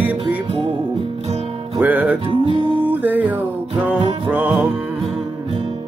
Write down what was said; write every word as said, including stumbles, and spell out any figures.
People, where do they all come from?